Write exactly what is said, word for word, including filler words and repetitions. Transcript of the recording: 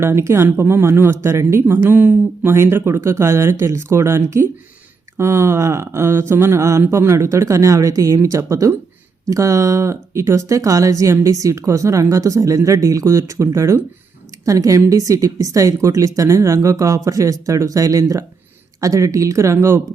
అనుపమ, మను వస్తారండి. మను మహేంద్ర కొడుకు కాదని తెలుసుకోవడానికి సుమన్ అనుపమను అడుగుతాడు, కానీ ఆవిడైతే ఏమీ చెప్పదు. ఇంకా ఇటు వస్తే కాలేజీ ఎండీ సీట్ కోసం రంగాతో శైలేంద్ర డీల్ కుదుర్చుకుంటాడు. తనకి ఎండీ సీట్ ఇప్పిస్తే ఐదు కోట్లు ఇస్తానని రంగాకు ఆఫర్ చేస్తాడు శైలేంద్ర. అతడి డీల్కి రంగా ఒప్పు.